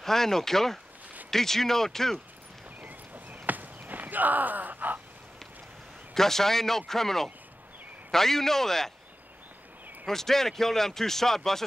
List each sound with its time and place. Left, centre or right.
0.0 s speech: centre
2.8 s walk: right
6.1 s speech: centre
10.0 s speech: centre